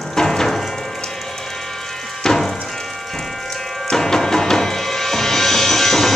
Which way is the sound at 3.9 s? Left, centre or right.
Centre.